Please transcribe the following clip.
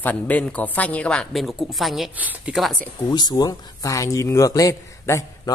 Phần bên có phanh ấy các bạn, bên có cụm phanh ấy, thì các bạn sẽ cúi xuống và nhìn ngược lên. Đây, nó.